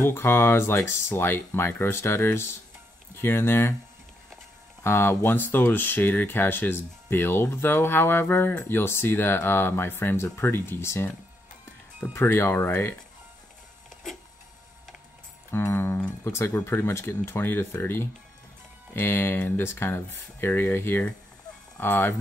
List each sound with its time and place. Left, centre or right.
0.0 s speech: left
4.8 s speech: left
12.3 s speech: left
15.5 s speech: left